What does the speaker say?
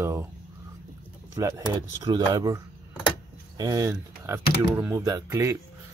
So flathead screwdriver, and after you remove that clip,